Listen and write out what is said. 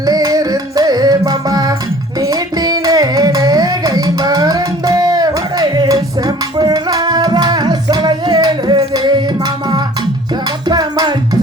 இருந்து மாமா நீட்டினேனே கை மறந்து. செம்புலாத சிலையெழுதி மாமா செவத்த.